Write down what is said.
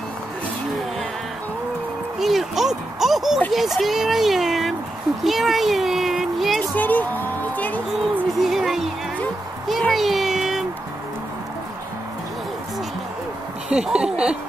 Yeah. Oh, oh, yes, here I am. Here I am. Yes, Daddy. Daddy. Oh, here I am. Here I am. Yes, hello. Oh.